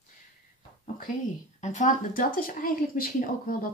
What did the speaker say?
Oké, en dat is eigenlijk misschien ook wel dat.